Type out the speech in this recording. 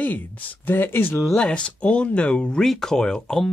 There is less or no recoil on